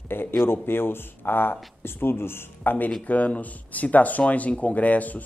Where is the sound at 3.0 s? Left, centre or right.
Left.